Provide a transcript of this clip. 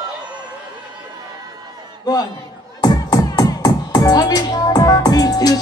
Go on. I mean, me still.